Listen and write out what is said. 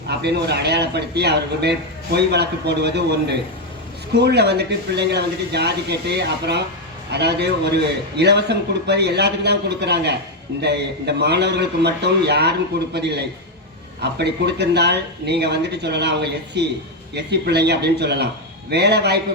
அப்படின்னு ஒரு அடையாளப்படுத்தி அவர்கள் மேல் பொய் வழக்கு போடுவது ஒன்று. ஸ்கூலில் வந்துட்டு பிள்ளைங்களை வந்துட்டு ஜாதி கேட்டு அப்புறம் அதாவது ஒரு இலவசம் கொடுப்பது எல்லாத்துக்கும் தான் கொடுக்குறாங்க. இந்த இந்த மாணவர்களுக்கு மட்டும் யாரும் கொடுப்பதில்லை. அப்படி கொடுத்திருந்தால் நீங்கள் வந்துட்டு சொல்லலாம், அவங்க எஸ்சி பிள்ளைங்க அப்படின்னு சொல்லலாம். வேலை வாய்ப்பு.